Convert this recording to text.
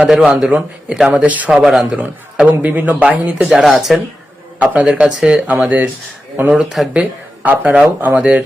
আপনাদেরও আন্দোলন, এটা আমাদের সবার আন্দোলন। এবং বিভিন্ন বাহিনীতে যারা আছেন, আপনাদের কাছে আমাদের অনুরোধ থাকবে, আপনারাও আমাদের।